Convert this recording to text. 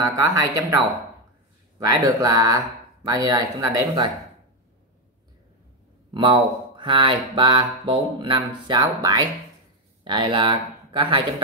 Có hai chấm tròn. Vẽ được là bao nhiêu đây? Chúng ta đếm coi. 1 2 3 4 5 6 7. Đây là có hai chấm.